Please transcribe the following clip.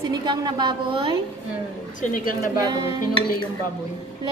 Sinigang na baboy. Sinigang na baboy. Hinuli yung baboy.